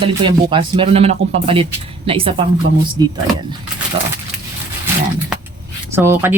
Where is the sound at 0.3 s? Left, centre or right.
Centre.